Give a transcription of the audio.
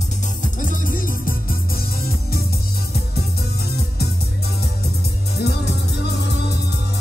Échale, Gil. ¡Qué bárbaro, qué bárbaro!